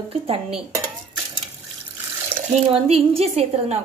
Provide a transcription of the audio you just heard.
தண்ணி. நீங்கள் வந்து இஞ்சி சேர்த்துறதுனா.